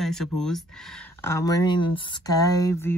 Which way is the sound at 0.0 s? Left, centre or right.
Centre.